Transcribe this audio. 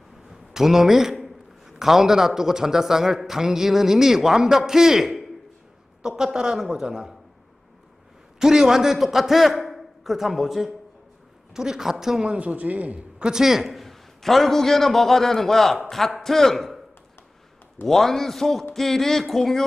두 놈이 가운데 놔두고 전자쌍을 당기는 힘이 완벽히 똑같다라는 거잖아. 둘이 완전히 똑같아? 그렇다면 뭐지? 둘이 같은 원소지. 그치? 결국에는 뭐가 되는 거야? 같은 원소끼리 공유.